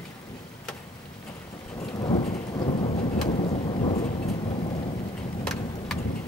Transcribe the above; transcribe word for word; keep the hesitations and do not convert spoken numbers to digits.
(no speech)